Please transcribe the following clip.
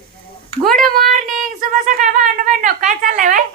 Good morning, शुभ सकाळ भावंड बहिणींनो. काय चाललंय बाई?